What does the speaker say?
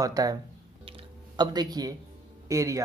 होता है। अब देखिए एरिया।